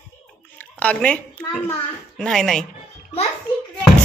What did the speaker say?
Agne? Mama. नाही नाही. My secret.